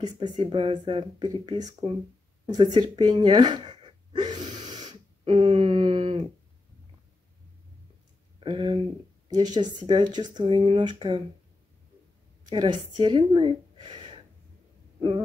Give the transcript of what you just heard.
Спасибо за переписку, за терпение. Я сейчас себя чувствую немножко растерянной.